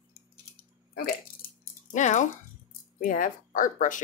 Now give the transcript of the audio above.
Okay, now we have art brushes.